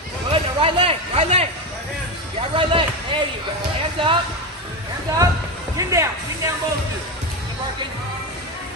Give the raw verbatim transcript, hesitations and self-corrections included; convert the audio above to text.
Good. Now right leg, right leg. Yeah, right leg. There you go. Hands up. Hands up. Chin down. Chin down, both of you. Keep working.